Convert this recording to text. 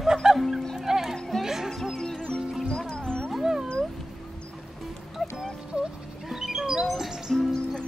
Nee, zo staat hier. Hallo.